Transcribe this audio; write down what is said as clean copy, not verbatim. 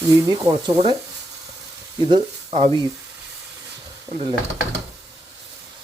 ഇനി കുറച്ചുകൂടെ ഇത് അവിയും ഉണ്ടല്ലേ.